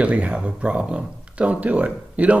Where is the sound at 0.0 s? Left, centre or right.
Right.